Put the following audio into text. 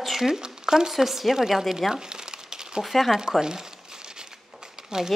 Comme ceci, regardez bien, pour faire un cône. Voyez?